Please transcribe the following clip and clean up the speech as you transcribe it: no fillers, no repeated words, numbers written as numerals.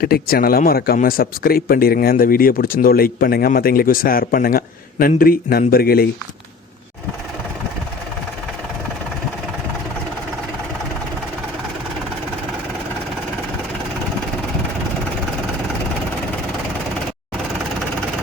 Tech சேனலை மறக்காமல் subscribe பண்ணிடுங்க. இந்த வீடியோ பிடிச்சிருந்தோ லைக் பண்ணுங்கள், மற்றவங்களுக்கு ஷேர் பண்ணுங்கள். நன்றி நண்பர்களே.